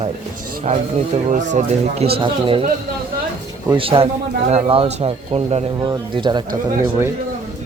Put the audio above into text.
শাক নিতে বলছে, দেখি কি শাক নেই, পুঁই শাক না লাল শাক, কোনটা নেবো? দুইটার একটা তো নেবই।